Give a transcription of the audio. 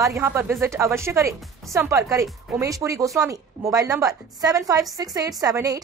यहाँ पर विजिट अवश्य करें। संपर्क करें Umeshpuri Goswami, mobile number 756878।